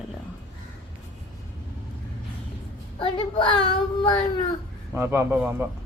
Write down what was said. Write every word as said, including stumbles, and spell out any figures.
ഒരു പാമ്പാണോ? ആ, പാമ്പ പാമ്പ.